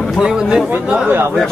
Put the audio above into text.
Не.